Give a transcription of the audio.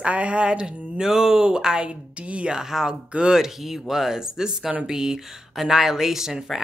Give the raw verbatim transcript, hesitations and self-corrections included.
I had no idea how good he was. This is gonna be annihilation for